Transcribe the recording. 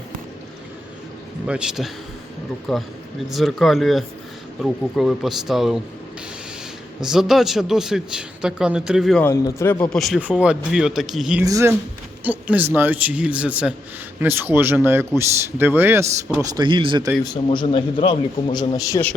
Бачите, рука відзеркалює руку, коли поставив. Задача досить така нетривіальна. Треба пошліфувати дві отакі гільзи. Ну, не знаю, чи гільзи це не схоже на якусь ДВС, просто гільзи та і все, може, на гідравліку, може, на ще щось.